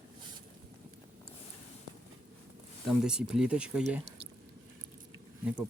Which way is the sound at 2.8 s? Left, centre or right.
Centre.